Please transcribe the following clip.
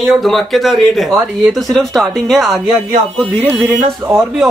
और धमाकेदार रेट है। और ये तो सिर्फ स्टार्टिंग है, आगे आगे आपको धीरे धीरे ना और भी।